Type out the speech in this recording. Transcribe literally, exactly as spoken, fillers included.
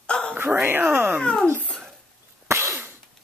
Oh, Crayons. Crayons.